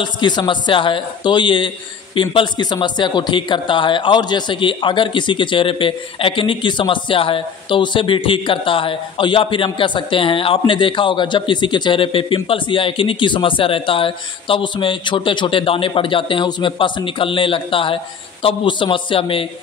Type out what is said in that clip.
की समस्या है तो ये पिंपल्स की समस्या को ठीक करता है। और जैसे कि अगर किसी के चेहरे पे एक्ने की समस्या है तो उसे भी ठीक करता है। और या फिर हम कह सकते हैं, आपने देखा होगा जब किसी के चेहरे पे पिंपल्स या एक्ने की समस्या रहता है तब उसमें छोटे छोटे दाने पड़ जाते हैं, उसमें पस निकलने लगता है, तब उस समस्या में।